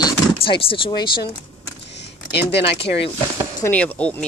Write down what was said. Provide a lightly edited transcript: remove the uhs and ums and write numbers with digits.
type situation. And then I carry plenty of oatmeal.